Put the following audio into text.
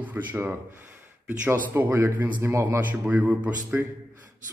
Шуфрича під час того, як він знімав наші бойові пости.